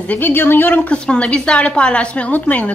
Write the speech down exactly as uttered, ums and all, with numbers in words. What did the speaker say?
Videonun yorum kısmında bizlerle paylaşmayı unutmayın.